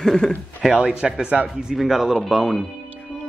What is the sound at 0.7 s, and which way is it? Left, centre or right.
Speech, centre.